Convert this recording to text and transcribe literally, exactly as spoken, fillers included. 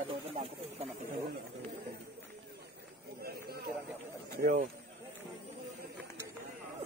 Yo.